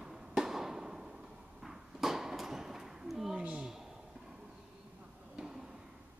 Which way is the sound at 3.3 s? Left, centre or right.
Centre.